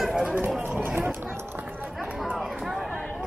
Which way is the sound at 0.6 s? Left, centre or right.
Right.